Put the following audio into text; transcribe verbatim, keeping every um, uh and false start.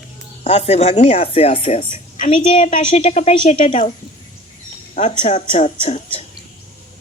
আছে ভাগ্নি, আছে আছে আছে। আমি যে পাঁচশো টাকা পাই সেটা দাও। আচ্ছা আচ্ছা আচ্ছা আচ্ছা।